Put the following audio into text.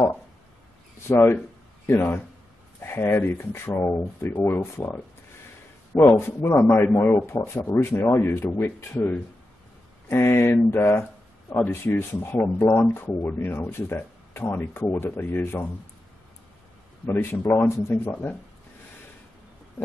Pot. So, you know, how do you control the oil flow? Well, when I made my oil pots up originally, I used a wick too, and I just used some Holland blind cord, you know, which is that tiny cord that they use on Venetian blinds and things like that.